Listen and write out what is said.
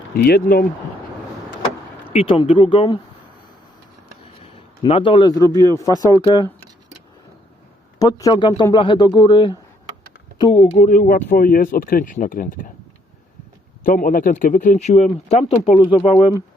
Jedną i tą drugą. Na dole zrobiłem fasolkę. Podciągam tą blachę do góry. Tu u góry łatwo jest odkręcić nakrętkę. Tą nakrętkę wykręciłem, tamtą poluzowałem.